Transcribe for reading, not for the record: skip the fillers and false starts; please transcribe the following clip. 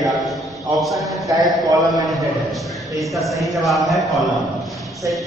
Option है tab, column and header. तो इसका सही जवाब है कॉलम। सही।